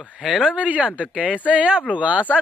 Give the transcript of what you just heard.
Hello मेरी जान, तो कैसे हैं आप लोग? आशा।